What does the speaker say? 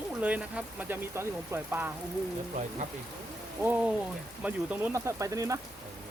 เลยนะครับ มันจะมีตอนที่ผมปล่อยปลาโอ้โห เดี๋ยวปล่อยทับอีก โอ้ยมาอยู่ตรงนู้นนะไปตรงนี้นะ